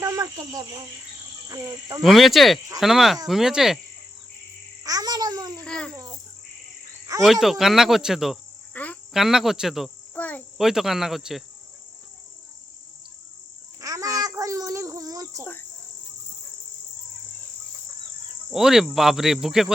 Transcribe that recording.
তোমাকে দেবো আমি। ঘুমিয়েছে সোনামা? ঘুমিয়েছে? আমারও মনে ঘুমিয়েছে। ওই তো কান্না করছে তো। হ্যাঁ? কান্না করছে তো। কই? ওই তো কান্না করছে। আমার এখন মনে ঘুমোচ্ছে। ওরে বাপরে, বুকে।